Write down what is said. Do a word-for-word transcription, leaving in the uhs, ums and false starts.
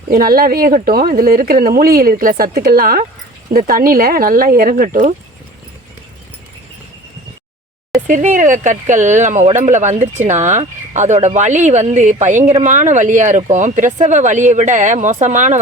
இது நல்லா வேகட்டும். இதில் இருக்கிற இந்த மூலிகையில் இருக்கிற சத்துக்கெல்லாம் இந்த தண்ணியில் நல்லா இறங்கட்டும். சிறுநீரக கற்கள் நம்ம உடம்புல வந்துருச்சுன்னா அதோட வலி வந்து பயங்கரமான வலியாக இருக்கும். பிரசவ வலியை விட மோசமான.